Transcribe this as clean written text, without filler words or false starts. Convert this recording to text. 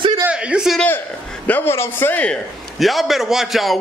See that? You see that? That's what I'm saying. Y'all better watch y'all.